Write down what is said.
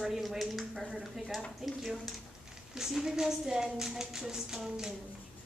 Ready and waiting for her to pick up. Thank you. Receiver goes dead and Peck puts phone down.